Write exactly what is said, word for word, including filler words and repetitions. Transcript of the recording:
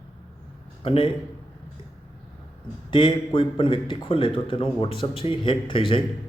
અને તે કોઈ પણ વ્યક્તિ ખોલે તો તેનો વોટ્સઅપ છે એ હેક થઈ જાય.